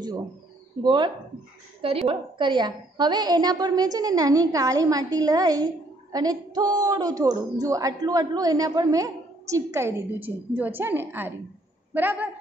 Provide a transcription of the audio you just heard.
જુઓ, ગોળ કર્યા. હવે એના પર મેં છે ને નાની કાળી માટી લઈ અને થોડું થોડું, જુઓ, આટલું આટલું એના પર મેં ચીપકાવી દીધું છે. જો છે ને આ રહ્યું, બરાબર.